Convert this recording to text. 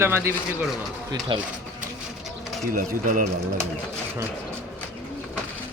মাদি বিক্রি করবো। চুইঠাল। চিলা চুইঠাল আর ভালো লাগে না।